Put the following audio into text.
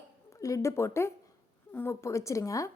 Lid போட்டு வச்சுருங்க.